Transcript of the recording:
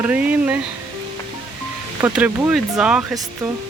Тварини потребують захисту.